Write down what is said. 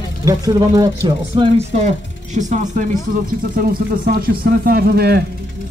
22.03 a 8. místo, 16. místo za 37.76 v Senetářově.